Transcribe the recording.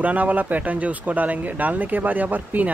पुराना वाला पैटर्न जो उसको डालेंगे। डालने के बाद यहाँ पर पिन।